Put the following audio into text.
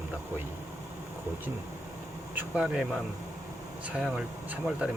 거의 거진 초반에만 사양을 3월달에.